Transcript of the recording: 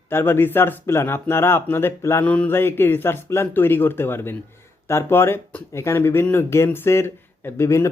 তারপর recharge plan, আপনারা আপনাদের প্ল্যান অনুযায়ী একটি রিচার্জ প্ল্যান তৈরি করতে পারবেন। তারপর এখানে বিভিন্ন গেমসের বিভিন্ন।